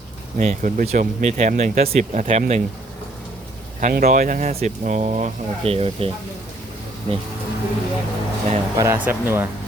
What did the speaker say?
นี่คุณผู้ชมมีแถมหนึ่งถ้า10อ่ะแถมหนึ่ง ทั้ง100ทั้ง50โอ้โอเคโอเค นี่ นะฮะปลาร้าแซ่บนัว